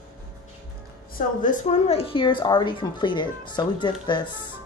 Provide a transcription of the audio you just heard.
So this one right here is already completed. So we did this.